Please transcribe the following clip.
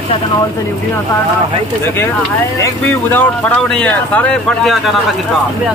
देखिए एक भी विदाउट फटा हुआ नहीं है, सारे फट गया चना का छिलका।